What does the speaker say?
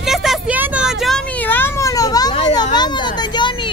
¿Qué está haciendo, don Johnny? Vámonos, vámonos, vámonos, don Johnny.